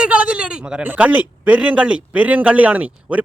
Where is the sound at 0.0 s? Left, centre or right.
Centre.